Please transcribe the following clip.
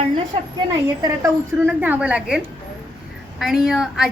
चालणं शक्य नाही आहे, तर आता उचलूनच न्यावं लागेल. आणि.